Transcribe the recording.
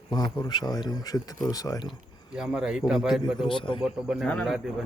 મહાપુરુષાય નમઃ, સિદ્ધ પુરુષાય નમઃ. એ અમારા હિતાભાઈ બધો ઓટો બોટો બનાવી લાદી.